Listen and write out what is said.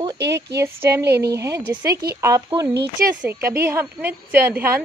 एक ये स्टेम लेनी है जिसे कि आपको नीचे से कभी हमने ध्यान।